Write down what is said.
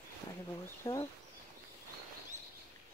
많이 먹었어?